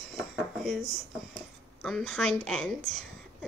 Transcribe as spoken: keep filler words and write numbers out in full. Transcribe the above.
His um, hind end.